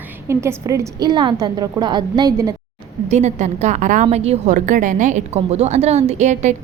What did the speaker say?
In case fridge ಇಲ್ಲ ಅಂತಂದರೂ ಕೂಡ 15 ದಿನದ ತನಕ ಆರಾಮಾಗಿ ಹೊರಗಡೆನೇ ಇಟ್ಕೊಬೋದು. ಅಂದರೆ ಒಂದು ಏರ್ ಟೈಟ್.